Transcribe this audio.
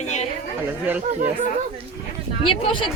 Ale wielki jest. Nie poszedł.